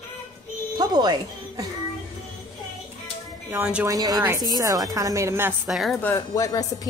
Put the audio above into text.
Po'boy. Y'all enjoying your ABCs? So I kind of made a mess there, but what recipe